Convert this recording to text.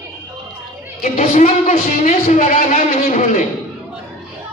कि दुश्मन को सीने से लगाना नहीं भूले।